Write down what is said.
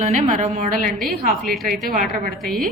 మరో మోడల్ అండి. Half litre అయితే వాటర్ పడతాయి.